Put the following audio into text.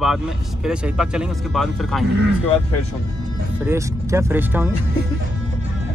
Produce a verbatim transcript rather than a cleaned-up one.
बाद में पहले शहीद पार्क चलेंगे, उसके बाद में फिर खाएंगे, उसके बाद फ्रेश होंगे। फ्रेश क्या फ्रेश क्या होंगे?